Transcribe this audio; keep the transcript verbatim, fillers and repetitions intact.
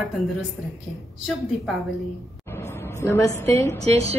तंदुरुस्त रखे। शुभ दीपावली। नमस्ते, जय श्री।